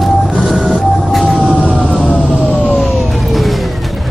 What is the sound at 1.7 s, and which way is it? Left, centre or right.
Fire engine, right.